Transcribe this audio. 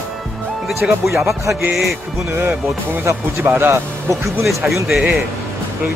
근데 제가 뭐 야박하게 그분을 뭐 동영상 보지 마라, 뭐 그분의 자유인데.